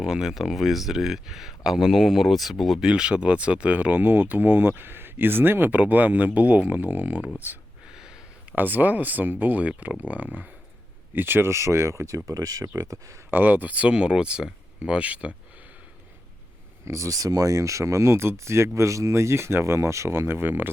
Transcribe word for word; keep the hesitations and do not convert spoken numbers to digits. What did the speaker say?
Вони там визріють. А в минулому році було більше двадцяти грон. Ну, от, умовно, і з ними проблем не було в минулому році. А з Велесом були проблеми. І через що я хотів перещепити. Але от в цьому році, бачите, з усіма іншими. Ну, тут якби ж не їхня вина, що вони вимерзли.